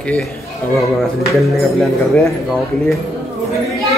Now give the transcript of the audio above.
के अब हम यहाँ से निकलने का प्लान कर रहे हैं गांव के लिए।